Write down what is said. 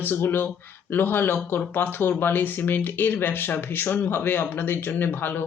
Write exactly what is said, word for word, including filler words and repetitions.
গুলো, লোহা লক্কর, পাথর, বালি, সিমেন্ট এর ব্যবসা ভীষণভাবে আপনাদের জন্য ভালো।